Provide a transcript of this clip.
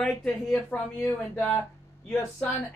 Great to hear from you, and your son